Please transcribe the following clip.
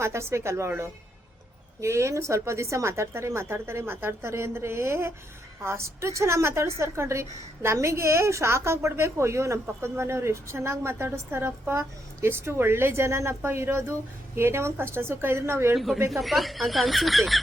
ಮಾತಾಡ್ಸ್ಬೇಕಲ್ವ ಅವಳು? ಏನು ಸ್ವಲ್ಪ ದಿವಸ ಮಾತಾಡ್ತಾರೆ ಮಾತಾಡ್ತಾರೆ ಮಾತಾಡ್ತಾರೆ ಅಂದರೆ ಅಷ್ಟು ಚೆನ್ನಾಗಿ ಮಾತಾಡಿಸ್ತಾರೆ ಕಣ್ರಿ. ನಮಗೆ ಶಾಕ್ ಆಗ್ಬಿಡ್ಬೇಕು, ಅಯ್ಯೋ ನಮ್ಮ ಪಕ್ಕದ ಮನೆಯವ್ರು ಎಷ್ಟು ಚೆನ್ನಾಗಿ ಮಾತಾಡಿಸ್ತಾರಪ್ಪ, ಎಷ್ಟು ಒಳ್ಳೆ ಜನನಪ್ಪ ಇರೋದು, ಏನೇ ಒಂದು ಕಷ್ಟ ಸುಖ ಇದ್ರೆ ನಾವು ಹೇಳ್ಕೋಬೇಕಪ್ಪ ಅಂತ ಅನ್ಸುತ್ತೆ.